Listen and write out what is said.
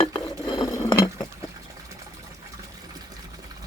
(no speech)